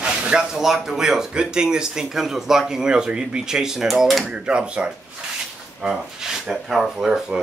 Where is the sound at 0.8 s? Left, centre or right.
Centre.